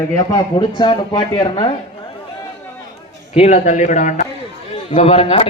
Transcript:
எப்பா புடிச்சா நுப்பாட்டியர்னா கீழே தள்ளி விட வேண்டாம். இங்க பாருங்க.